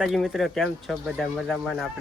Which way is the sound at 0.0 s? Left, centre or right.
Centre.